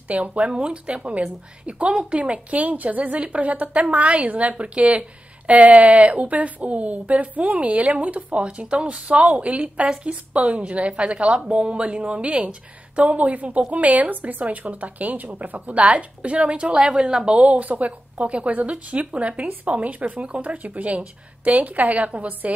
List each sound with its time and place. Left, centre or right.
0.1 s a woman's voice: right
17.4 s a woman's voice: right